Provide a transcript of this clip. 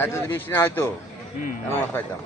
যদি বৃষ্টি না হয়তো মাছ পাইতাম।